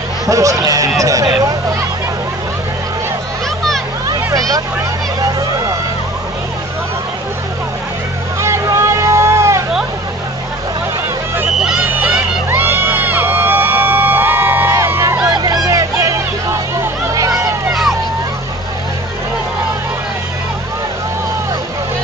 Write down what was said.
First and 10.